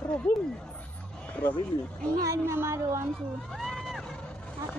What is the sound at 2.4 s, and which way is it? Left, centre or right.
Speech, right.